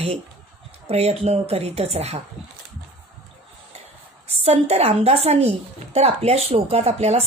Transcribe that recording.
आहे. प्रयत्न करीतच राहा. संत रामदासांनी तर आपल्या श्लोकात आपल्याला.